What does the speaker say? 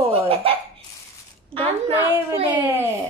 Don't play with it.